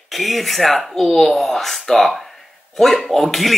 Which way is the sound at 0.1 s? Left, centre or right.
Centre.